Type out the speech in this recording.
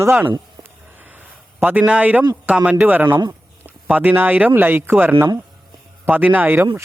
10,000 comment വരണം, 10,000 like വരണം, 10,000.